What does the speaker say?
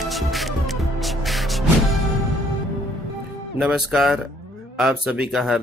नमस्कार, आप सभी का।